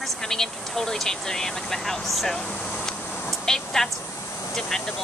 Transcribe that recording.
Person coming in can totally change the dynamic of a house, so that's dependable.